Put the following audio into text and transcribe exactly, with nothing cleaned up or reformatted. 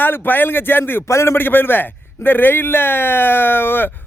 நாலு பயலுங்க சேர்ந்து பள்ளியிடம் படிக்க பயிலுவேன். இந்த ரயிலில்.